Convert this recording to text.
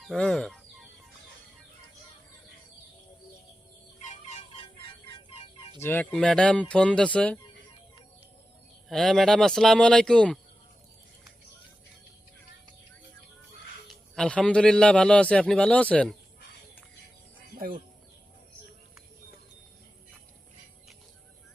হ্যাঁ, যে এক ম্যাডাম ফোন দিছে। হ্যাঁ ম্যাডাম, আসসালামু আলাইকুম। আলহামদুলিল্লাহ ভালো আছি, আপনি ভালো আছেন? ভাই।